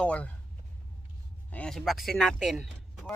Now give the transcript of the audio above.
Ayan si Braxy natin.